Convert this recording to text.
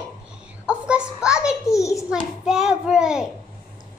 Of course, spaghetti is my favorite.